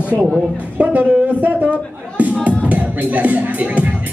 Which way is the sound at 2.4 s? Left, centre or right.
Right.